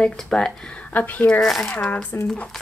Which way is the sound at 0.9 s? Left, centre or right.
Left.